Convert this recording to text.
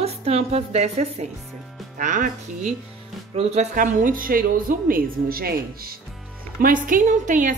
Duas tampas dessa essência, tá? Aqui, o produto vai ficar muito cheiroso mesmo, gente. Mas quem não tem